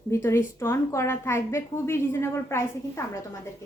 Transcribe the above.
ভিতরে স্টোন করা থাকবে। খুবই রিজনেবল প্রাইসে কিন্তু আমরা তোমাদেরকে।